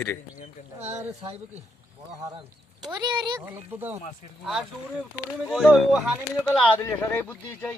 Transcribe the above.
আরে সাইব কি বড় হারাম। ওরে ওরে। আর টুরে টুরে মধ্যে তো ও হানি মধ্যে কলা আদিলে স্যার এই বুদ্ধি চাই।